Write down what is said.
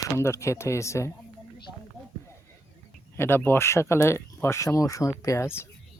সুন্দর ক্ষেত হয়েছে। এটা বর্ষাকালে, বর্ষা মৌসুমের পেঁয়াজ।